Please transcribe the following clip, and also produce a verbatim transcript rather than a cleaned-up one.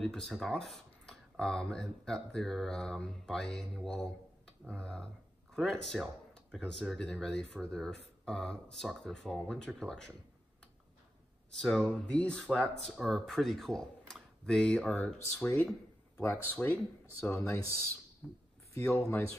Percent off um, and at their um, biannual uh, clearance sale, because they're getting ready for their uh, stock their fall winter collection. So these flats are pretty cool. They are suede, black suede, so nice feel, nice.